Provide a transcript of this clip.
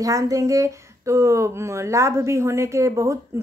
ध्यान देंगे तो लाभ भी होने के बहुत।